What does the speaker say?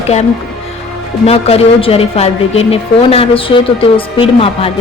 કેમ ન કર્યો? જ્યારે ફાયર બ્રિગેડને ફોન આવે છે તો તેઓ સ્પીડમાં ભાગે.